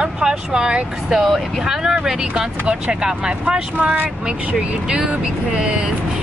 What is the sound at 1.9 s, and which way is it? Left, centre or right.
Speech, right.